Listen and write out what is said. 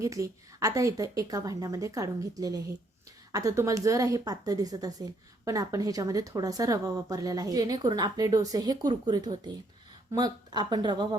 घेतली. आता इथं एका भांड्यामध्ये काढून घेतलेले आहे. आता तुम्हाला जर हे पातळ दिसत असेल, पण आपण ह्याच्यामध्ये थोडासा रवा वापरलेला आहे, जेणेकरून आपले डोसे हे कुरकुरीत होते. मग आपण रवा.